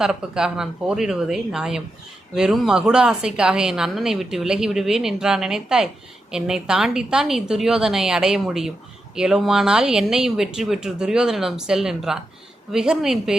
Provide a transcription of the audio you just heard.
தரப்புக்காக நான் போரிடுவதே நியாயம். வெறும் மகுட ஆசைக்காக என் அண்ணனை விட்டு விலகி விடுவேன் என்றா நினைத்தாய்? என்னை தாண்டித்தான் நீ துரியோதனை அடைய முடியும். இயலுமானால் என்னையும் வெற்றி பெற்று துரியோதனிடம் செல் என்றான். விகர்ணனின்.